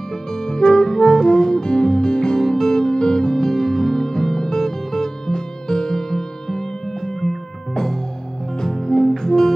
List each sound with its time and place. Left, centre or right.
0.3 s music: left
2.3 s music: centre
7.7 s music: centre